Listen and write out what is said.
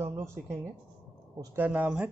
हम लोग सीखेंगे उसका नाम है।